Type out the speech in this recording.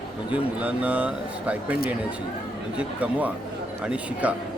म्हणजे मुलांना स्टायपेंड देण्याची, म्हणजे कमवा आणि शिका.